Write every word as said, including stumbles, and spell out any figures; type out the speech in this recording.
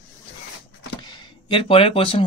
এর পরের কোশ্চেন।